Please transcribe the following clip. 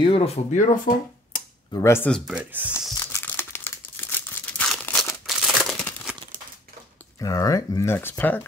Beautiful, beautiful. The rest is base. All right, next pack.